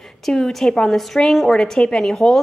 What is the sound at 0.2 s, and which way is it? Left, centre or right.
A woman's voice, centre.